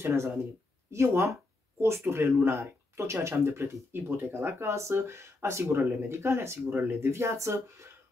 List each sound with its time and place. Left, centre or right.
0.0 s speech: right